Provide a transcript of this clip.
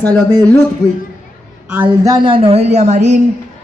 Salomé Ludwig, Aldana Noelia Marín.